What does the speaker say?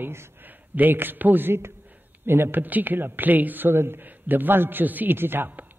They expose it in a particular place so that the vultures eat it up.